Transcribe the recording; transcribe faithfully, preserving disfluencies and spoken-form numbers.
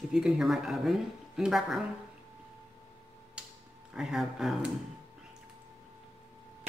If you can hear my oven in the background, I have um,